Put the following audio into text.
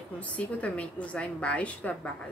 Consigo também usar embaixo da base.